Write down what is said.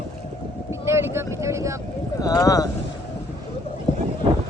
പിന്നെ വിളിക്കാം, പിന്നെ വിളിക്കാം. ആ.